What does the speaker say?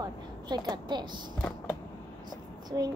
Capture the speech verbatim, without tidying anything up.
So I got this. Swing.